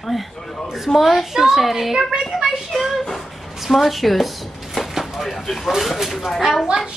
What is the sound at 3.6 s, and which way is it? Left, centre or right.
Speech, centre.